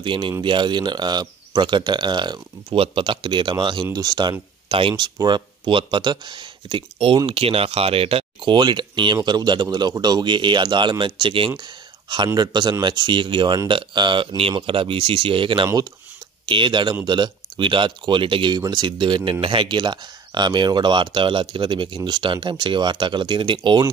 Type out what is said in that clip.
තියෙන ඉන්දියාවේ තියෙන ප්‍රකට පුවත්පතක්. ඉතින් ඒ තමයි හින්දුස්තාන් ටයිම්ස් පුවත්පත. ඉතින් ඔවුන් කියන ආකාරයට කෝලිට නියම කරපු දඩ මුදල ඔහුට ඔහුගේ ඒ අදාළ මැච් එකෙන් 100% මැච් ෆී එක ගෙවන්න නියම කරා BCCI එක. නමුත් ඒ දඩ මුදල විරාට් කෝලිට ගෙවීමට සිද්ධ වෙන්නේ නැහැ කියලා මේ වෙනකොට වාර්තා වෙලා තියෙනවා. ඉතින් මේක හින්දුස්තාන් ටයිම්ස් එකේ වාර්තා කරලා තියෙනවා. ඉතින් ඔවුන්